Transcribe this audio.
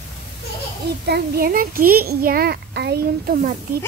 Y también aquí ya hay un tomatito.